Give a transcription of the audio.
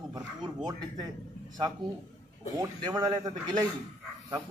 بھرپور ووٹ ݙتے۔ ساکوں ووٹ ݙیوݨ والے تے گلہ ہی نہیں۔ ساکوں۔